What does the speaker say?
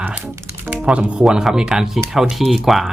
พอสมควรครับ มีการคลิกเข้าที่กว่า